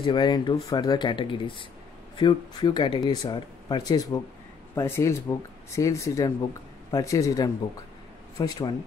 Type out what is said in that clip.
Divided into further categories. Few categories are purchase book, sales book, sales return book, purchase return book. First one.